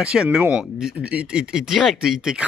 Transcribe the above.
Sienne, mais bon, direct, il t'écrase.